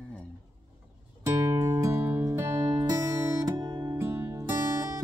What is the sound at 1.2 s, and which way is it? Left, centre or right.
Music, right.